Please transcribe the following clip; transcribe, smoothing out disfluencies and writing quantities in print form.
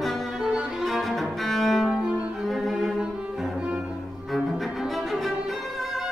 (no speech)